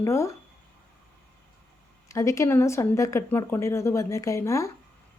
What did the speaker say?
ಅದಕ್ಕೆ ನಾನು ಸಣ್ಣದಾಗಿ ಕಟ್ ಮಾಡ್ಕೊಂಡಿರೋದು ಬದನೆಕಾಯಿನ.